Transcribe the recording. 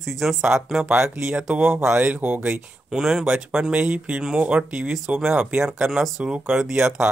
Season 7 में भाग लिया तो वह वायरल हो गई। उन्होंने बचपन में ही फिल्मों और टीवी शो में अभिनय करना शुरू कर दिया था।